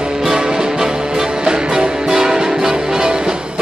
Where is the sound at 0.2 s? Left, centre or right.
Centre.